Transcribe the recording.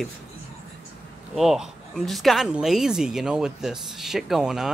Oh, I'm just gotten lazy, you know, with this shit going on.